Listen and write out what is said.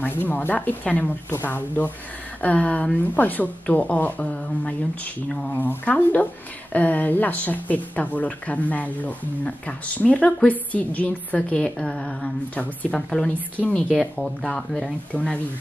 Mai di moda e tiene molto caldo. Poi sotto ho un maglioncino caldo, la sciarpetta color cammello in cashmere, questi jeans che, cioè questi pantaloni skinny che ho da veramente una vita.